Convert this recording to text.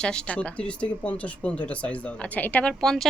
টাকা। 36 থেকে 50 পর্যন্ত এটা সাইজ দেওয়া যাবে। আচ্ছা, এটা আবার 50।